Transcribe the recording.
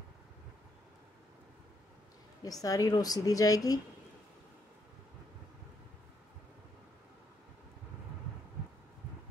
ये सारी रो सीधी जाएगी।